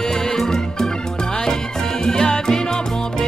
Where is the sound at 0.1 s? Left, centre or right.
Centre.